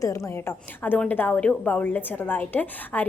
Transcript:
തീർന്നു കേട്ടോ. അതുകൊണ്ട് ഇതാ ഒരു ബൗളിൽ ചെറുതായിട്ട്.